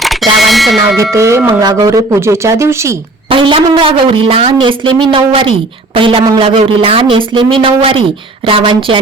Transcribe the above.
रावांचं नाव घेते मंगळागौरी पूजेच्या दिवशी. पहिल्या मंगळागौरीला नेसले मी नऊवारी, पहिल्या मंगळागौरीला नेसले मी नऊवारी. रावांची.